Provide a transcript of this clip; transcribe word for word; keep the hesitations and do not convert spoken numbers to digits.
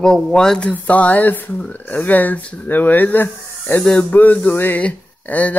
Go one to five against the Raiders, and then brutally, and.